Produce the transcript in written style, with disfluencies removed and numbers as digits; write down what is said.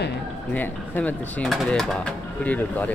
ね、せめて新フレーバー、フリルとあれ。